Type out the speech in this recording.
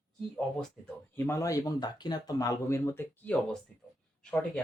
কি অবস্থিত? হিমালয় এবং দাক্ষিণাত্য মালভূমির মধ্যে কি অবস্থিত? সঠিক।